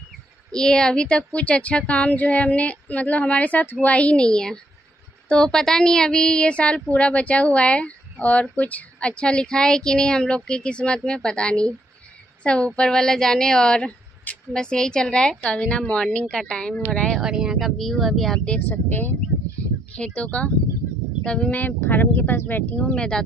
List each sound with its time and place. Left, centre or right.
0.5 s a woman's voice: centre
17.2 s speech: centre
18.7 s a woman's voice: left
21.2 s speech: centre
21.5 s a woman's voice: left
22.8 s speech: centre